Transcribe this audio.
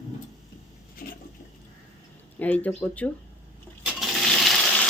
এই তো কচু।